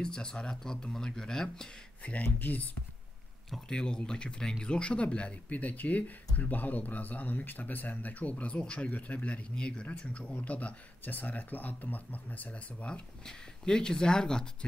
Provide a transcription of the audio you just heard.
Cəsarətli addımına görə Firəngiz, Oqtay Eloğlu'dakı Firəngizə oxşada bilərik. Bir də ki, Gülbahar obrazı, Anamın kitabı əsərindəki obrazı oxşar götürə bilərik. Niyə görə? Çünki orada da cəsarətli addım atmaq məsələsi var. Deyir ki, zəhər qatdı.